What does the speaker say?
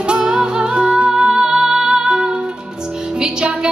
Վիճակը։